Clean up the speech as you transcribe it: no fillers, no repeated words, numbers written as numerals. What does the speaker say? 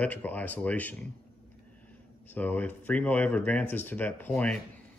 Electrical isolation. So if Fremo ever advances to that point,